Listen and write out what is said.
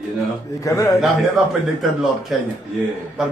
You know? You cannot. I've never predicted Lord Kenya. Yeah. But